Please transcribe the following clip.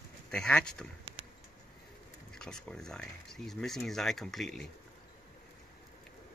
They hatched him. Close up his eye. See, he's missing his eye completely.